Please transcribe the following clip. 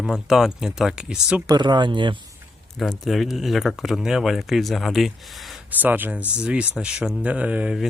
Ремонтантні, так і суперранні. Гляньте, яка коренева, який взагалі саджанець. Звісно, що він.